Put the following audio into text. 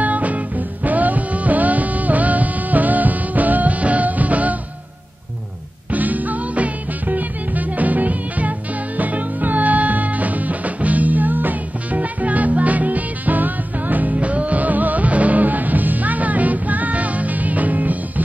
Oh, oh, oh, oh, oh, oh. Oh, baby, give it to me just a little more. The way we touch our bodies on the floor. My heart is pounding.